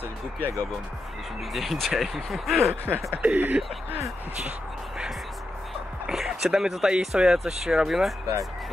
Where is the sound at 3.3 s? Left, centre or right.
Right.